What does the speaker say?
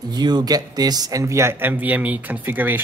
You get this NVMe configuration.